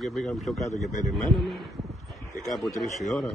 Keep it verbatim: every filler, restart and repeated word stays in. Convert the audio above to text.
Και πήγαμε πιο κάτω και περιμέναμε και κάπου τρεις η ώρα.